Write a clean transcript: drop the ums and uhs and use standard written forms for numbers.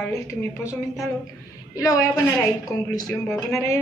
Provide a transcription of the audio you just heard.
Que mi esposo me instaló y lo voy a poner ahí. Conclusión, voy a poner ahí.